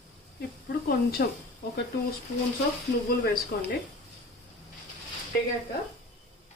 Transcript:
ఇప్పుడు కొంచెం ఒక 2 స్పూన్స్ ఆఫ్ నువ్వులు వేసుకోండి. వేగాక.